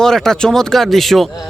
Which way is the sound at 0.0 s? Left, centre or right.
Centre.